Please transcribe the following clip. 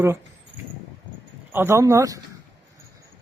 Adamlar.